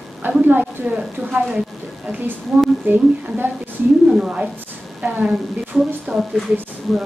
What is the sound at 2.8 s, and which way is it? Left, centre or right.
Speech, right.